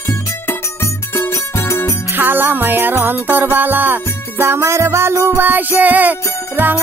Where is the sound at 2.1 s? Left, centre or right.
Right.